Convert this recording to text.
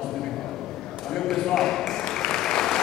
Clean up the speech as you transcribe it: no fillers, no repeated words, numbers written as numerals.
Valeu, pessoal!